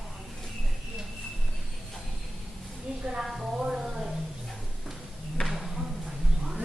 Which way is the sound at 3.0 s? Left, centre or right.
Right.